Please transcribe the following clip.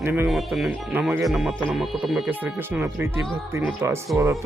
ನಿಮಗೆ ಮತ್ತು ನಮಗೆ ಮತ್ತು ನಮ್ಮ ಕುಟುಂಬಕ್ಕೆ ಶ್ರೀಕೃಷ್ಣನ ಪ್ರೀತಿ, ಭಕ್ತಿ ಮತ್ತು ಆಶೀರ್ವಾದ.